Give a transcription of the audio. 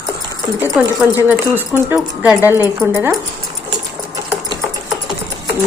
అంటే కొంచెం కొంచెంగా చూసుకుంటూ గడ్డలు లేకుండా.